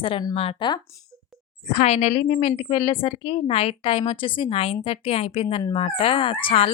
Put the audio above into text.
అనమాట. ఫైనలీ మేము ఇంటికి వెళ్ళేసరికి నైట్ టైం వచ్చేసి 9:30 అయిపోయిందనమాట. చాలా.